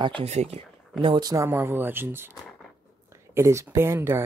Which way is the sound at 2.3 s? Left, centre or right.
Centre.